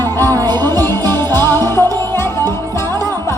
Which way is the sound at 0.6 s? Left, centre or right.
Left.